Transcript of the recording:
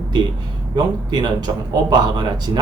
용띠는 좀 오버하거나.